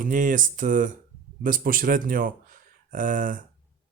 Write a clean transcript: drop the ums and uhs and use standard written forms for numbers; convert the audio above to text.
Nie jest bezpośrednio.